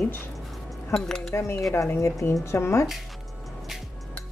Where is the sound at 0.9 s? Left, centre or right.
Left.